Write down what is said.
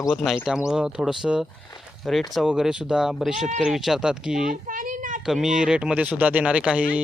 भागवत नाही, त्यामुळं थोडंसं रेटचं वगैरे सुद्धा बरेच शेतकरी विचारतात की कमी रेटमध्ये सुद्धा देणारे काही.